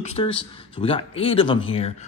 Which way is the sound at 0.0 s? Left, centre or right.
Centre.